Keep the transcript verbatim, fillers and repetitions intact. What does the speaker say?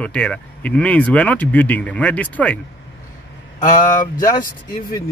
It means we are not building them, we are destroying. Uh, just even.